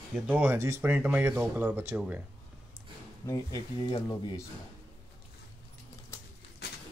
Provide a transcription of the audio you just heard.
ये दो हैं जी इस प्रिंट में, ये दो कलर बचे हुए हैं। नहीं, एक ये येलो भी है इसमें।